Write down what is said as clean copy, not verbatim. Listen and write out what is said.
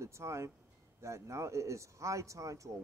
The time that now it is high time to